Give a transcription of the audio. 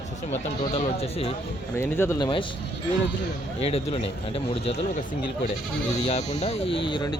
వచ్చేసి మొత్తం టోటల్ వచ్చేసి ఎన్ని జతలు ఉన్నాయి మహేష్? 7 ఎద్దులు ఉన్నాయి. అంటే 3 జతలు, ఒక సింగిల్ కోడే. ఇది కాకుండా ఈ రెండు.